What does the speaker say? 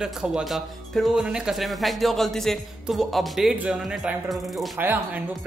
रखा हुआ था, फिर वो उन्होंने कचरे में फेंक दिया गलती से, तो वो अपडेट जो है उन्होंने टाइम ट्रैवल करके उठाया एंड वो।